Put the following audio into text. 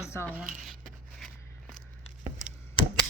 Зала.